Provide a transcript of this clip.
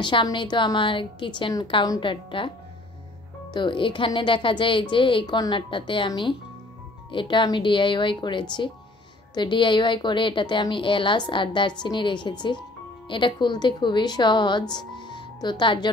সামনেই তো আমার কিচেন কাউন্টারটা। তো এখানে দেখা যায় এই যে এই কর্নারটাতে এটা আমি ডিআইওয়াই করেছি। তো ডিআইওয়াই করে এটাতে আমি এলাচ আর দারচিনি রেখেছি। এটা খুলতে খুবই সহজ, তো তার জন্য।